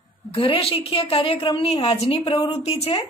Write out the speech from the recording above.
ઘરે શીખીએ કાર્યક્રમની આજની પ્રવૃત્તિ છે.